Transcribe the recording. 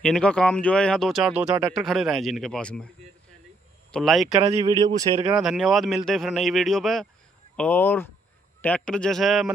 इनका काम जो है यहाँ दो चार ट्रैक्टर खड़े रहे हैं जी इनके पास में। तो लाइक करें जी वीडियो को, शेयर करें। धन्यवाद, मिलते हैं फिर नई वीडियो पे। और ट्रैक्टर जैसे।